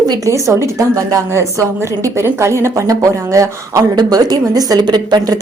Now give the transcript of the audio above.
வீட்லயும் சொல்லிட்டு தான் வந்தாங்க. ஸோ அவங்க ரெண்டு பேரும் கல்யாணம் பண்ண போறாங்க. அவளோட பர்த்டே வந்து செலிப்ரேட் பண்றது.